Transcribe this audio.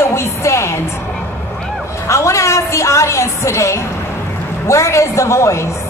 We stand. I want to ask the audience today, where is the voice?